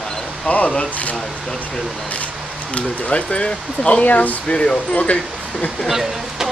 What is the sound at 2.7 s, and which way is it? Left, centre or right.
Speech, left.